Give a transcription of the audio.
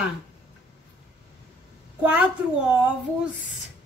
4 ovos.